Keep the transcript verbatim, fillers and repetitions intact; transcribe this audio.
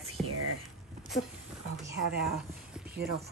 Here. Oh, we have our beautiful.